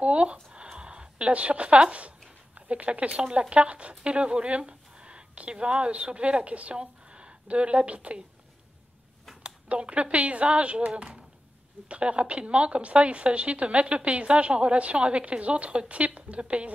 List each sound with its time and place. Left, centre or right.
0.0 s speech: right
9.4 s speech: right
11.9 s a woman's voice: right